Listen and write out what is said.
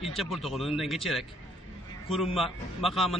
İlçe protokolünün önünden geçerek kuruma makamına.